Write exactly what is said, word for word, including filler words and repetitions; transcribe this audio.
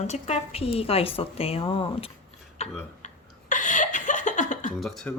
책갈피가 있었대요. 왜? 정작 최근.